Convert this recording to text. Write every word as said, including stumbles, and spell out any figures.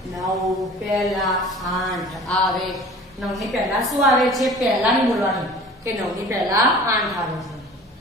નવ પહેલા આઠ આવે. નવની પહેલા શું આવે છે? પહેલા નહીં બોલવાની કે નવની પહેલા આઠ આવે છે.